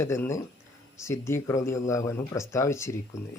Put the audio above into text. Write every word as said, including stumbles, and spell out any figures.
സിദ്ദീഖ് റളിയല്ലാഹു അൻഹു പ്രസ്താവിച്ചിരിക്കുന്നു.